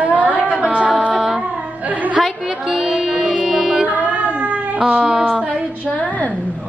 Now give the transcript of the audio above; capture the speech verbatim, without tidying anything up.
Uh, hi, Kuya Keith! Oh. Cheers tayo dyan.